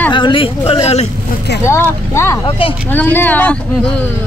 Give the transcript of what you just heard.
Oli, oli, oli. Okay. Ya, ya. Okay. Walang na.